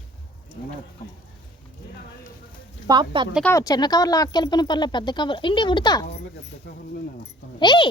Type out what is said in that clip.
పాప పెద్ద కవర్, చిన్న కవర్ లాక్కెళ్ళిపోయిన పర్లే, పెద్ద కవర్ ఇండి ఉడతా. ఏయ్.